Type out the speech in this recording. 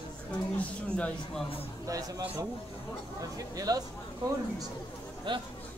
ከሚስቱ እንዳይስማማ። እንዳይስማማ። እሺ፣ ሌላስ? ከሁሉም ሰው። እ?